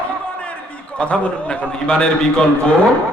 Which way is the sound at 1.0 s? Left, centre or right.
Left.